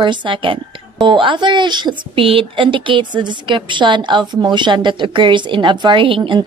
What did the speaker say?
Per second. So, average speed indicates the description of motion that occurs in a varying